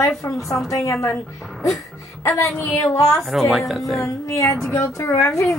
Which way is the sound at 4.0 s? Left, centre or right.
Left.